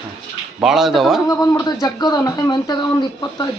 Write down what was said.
ಭಾಳ ಇದಾವ. ಹಂಗ ಬಂದ್ಬಿಡ್ತದೆ, ಜಗ್ಗದ. ನಾಯಿ ಮೆಂತ್ಯಾಗ ಒಂದು 20.